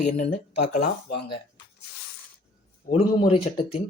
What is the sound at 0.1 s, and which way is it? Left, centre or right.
Speech, left.